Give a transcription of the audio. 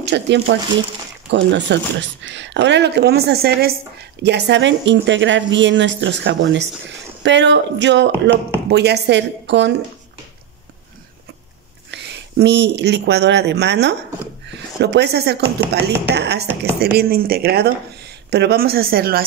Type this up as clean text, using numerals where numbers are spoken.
Mucho tiempo aquí con nosotros. Ahora lo que vamos a hacer es, ya saben, integrar bien nuestros jabones. Pero yo lo voy a hacer con mi licuadora de mano. Lo puedes hacer con tu palita hasta que esté bien integrado, pero vamos a hacerlo así.